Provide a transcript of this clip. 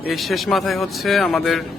এই শেষ মাথায় হচ্ছে আমাদের।